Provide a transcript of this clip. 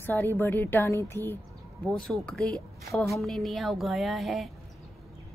सारी बड़ी टहनी थी वो सूख गई, अब हमने नया उगाया है।